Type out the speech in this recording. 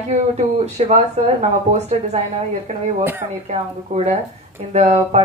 You to Siva sir, நம்ம poster designer, ஏற்கனவே work பண்ணியிருக்கேன் அவங்க கூட இந்த.